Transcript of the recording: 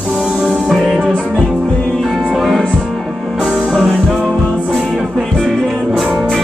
They just make things worse. But I know I'll see your face again.